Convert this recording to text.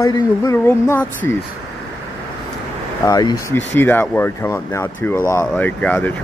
Fighting literal Nazis. You see that word come up now too a lot, like they're